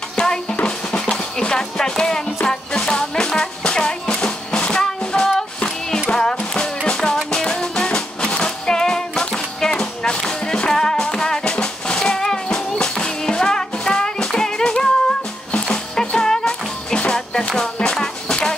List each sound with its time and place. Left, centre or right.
0.1 s drum: centre
1.4 s music: centre